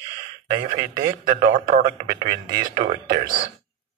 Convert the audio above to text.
Now if we take the dot product between these two vectors,